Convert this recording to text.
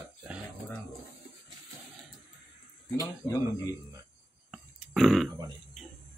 Banyak orang loh. Memang yo ngendi? Apa nih?